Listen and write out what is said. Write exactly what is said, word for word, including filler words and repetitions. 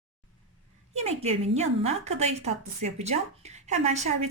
Yemeklerimin yanına kadayıf tatlısı yapacağım. Hemen şerbet